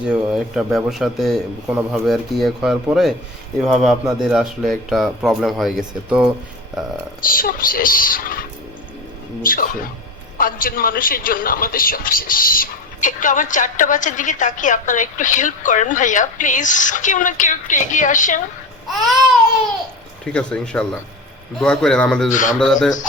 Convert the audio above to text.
যে একটা ব্যবসাতে কোনোভাবে আর কি এক হওয়ার পরে এভাবে আপনাদের আসলে একটা প্রবলেম হয়ে গেছে তো। সব শেষ, সব। বুঝছি। পাঁচজন মানুষের জন্য আমাদের সব শেষ। একটু আমার চারটা বাচ্চার দিকে তাকিয়ে আপনারা একটু হেল্প করেন ভাইয়া, প্লিজ। কেউ না কেউ একটু এগিয়ে আসেন। ঠিক আছে, ইনশাল্লাহ দোয়া করেন আমাদের জন্য, আমরা যাতে।